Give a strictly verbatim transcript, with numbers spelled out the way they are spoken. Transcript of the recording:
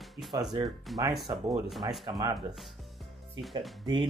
e fazer mais sabores, mais camadas, fica delicioso.